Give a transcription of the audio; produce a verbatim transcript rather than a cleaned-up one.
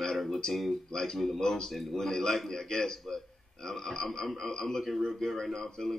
Matter of what team likes me the most and when they like me, I guess. But I'm I'm I'm I'm looking real good right now. I'm feeling.